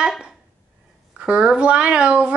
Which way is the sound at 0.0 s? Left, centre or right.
Centre.